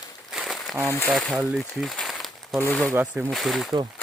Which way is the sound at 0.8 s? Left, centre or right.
Left.